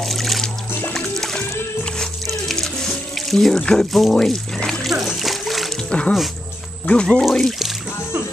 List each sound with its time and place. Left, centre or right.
0.0 s music: centre
2.5 s music: centre
3.3 s a sound: centre
5.9 s music: centre
6.9 s speech: centre
7.2 s speech: centre